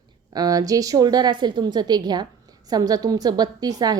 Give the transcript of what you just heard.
जे शोल्डर असेल तुमचं ते घ्या. समजा तुमचं 32 आहे.